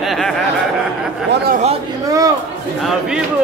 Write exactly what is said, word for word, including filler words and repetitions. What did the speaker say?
Bora vaca não! Ao vivo!